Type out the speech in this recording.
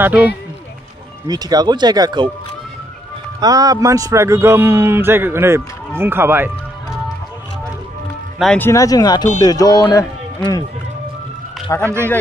दाथ' मिथिखागौ जायगाखौ। हाब मानसिफ्रा गोगोम जायगा नै बुंखाबाय। नायनोसै ना जोंहा थौदो ज'नो। साथामजों।